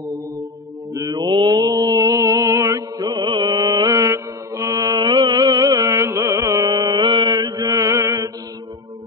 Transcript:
Διό και έλεγες.